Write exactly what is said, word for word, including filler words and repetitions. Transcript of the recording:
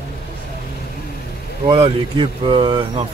Voilà l'équipe، هنا.